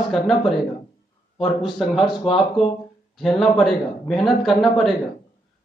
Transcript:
करना पड़ेगा और उस संघर्ष को आपको झेलना पड़ेगा, मेहनत करना पड़ेगा।